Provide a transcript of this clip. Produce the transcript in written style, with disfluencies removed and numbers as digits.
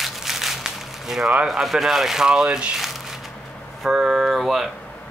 You know, I've been out of college for what,